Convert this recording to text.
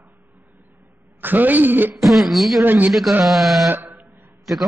可以，你就说你这个。